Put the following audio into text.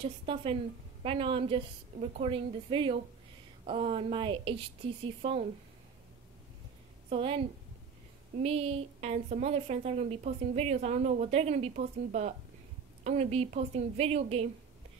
Of stuff, and right now I'm just recording this video on my HTC phone. So then me and some other friends are going to be posting videos. I don't know what they're going to be posting, but I'm going to be posting video game.